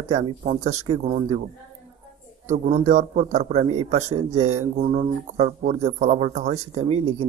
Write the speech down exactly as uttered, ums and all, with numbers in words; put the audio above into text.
আমি পঞ্চাশকে গুণন দিব। তো গুণন দেওয়ার পর তারপরে আমি এই পাশে যে গুণন করার পর যে ফলাফলটা হয় সেটা আমি লিখে।